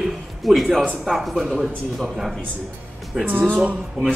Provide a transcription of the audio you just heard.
物理治疗师大部分都会接触到皮拉提斯，对，只是说我们。